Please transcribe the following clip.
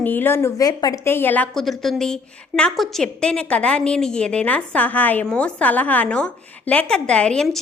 నీలో నువ్వే పడితే ఎలా కుదురుతుంది? నాకు చెప్తేనే కదా నేను ఏదైనా సహాయమో సలహానో లేక ధైర్యం.